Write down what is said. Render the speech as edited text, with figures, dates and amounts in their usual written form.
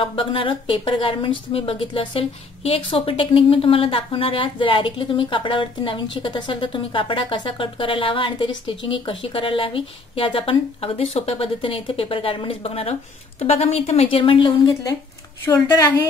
बघणार आहोत. Paper garments तुम्ही बघितलं असेल, ही एक सोपी टेक्निक मी तुम्हाला दाखवणार आहे आज. डायरेक्टली तुम्ही कापडावरती नवीन शिकत असाल तर तुम्ही कापडा कसा कट करायला हवा आणि त्याची स्टिचिंग ही कशी करायला हवी, हे आज आपण अगदी सोप्या पद्धतीने इथे पेपर गार्मेंट्स बघणार आहोत. तर बघा, मी इथे मेजरमेंट लिहून घेतलंय. शोल्डर आहे.